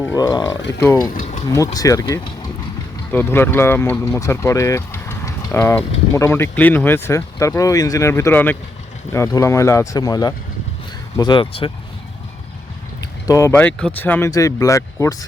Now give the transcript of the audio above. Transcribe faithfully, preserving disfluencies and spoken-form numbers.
একটু মুছছি আর কি। তো ধুলা টুলা মোছার পরে মোটামুটি ক্লিন হয়েছে। তারপরেও ইঞ্জিনের ভিতরে অনেক ধুলা ময়লা আছে, ময়লা বোঝা যাচ্ছে। তো বাইক হচ্ছে আমি যেই ব্ল্যাক করছি।